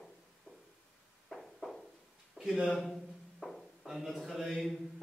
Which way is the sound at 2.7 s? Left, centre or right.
Centre.